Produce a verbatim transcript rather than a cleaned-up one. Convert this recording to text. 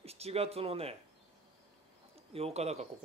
しちがつのねようかだかここ。